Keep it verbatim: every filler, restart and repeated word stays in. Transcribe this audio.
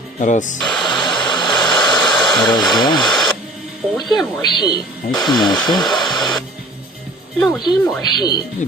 Раз. Раз, два. 无线模式。 Ось і наше. 录音模式。 І.